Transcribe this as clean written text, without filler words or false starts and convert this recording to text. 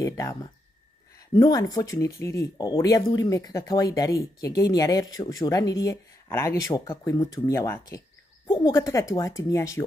Ndama. No unfortunately rĩ, o ũrĩa athuri mekaga kawaida rĩ, Kĩengei nĩ arecũranirie, aragĩcoka kwĩ mũtumia wake. Koguo gatagatĩ wa atumia acio.